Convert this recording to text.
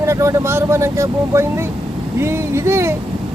మారుమనంకే భూమి పోయింది. ఇది.